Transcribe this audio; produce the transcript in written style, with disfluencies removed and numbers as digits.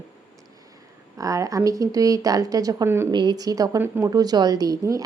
আর আমি কিন্তু এই তালটা যখন মেরেছি তখন মোটেও জল দিইনি।